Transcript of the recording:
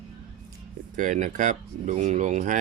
เคยนะครับลุงลงให้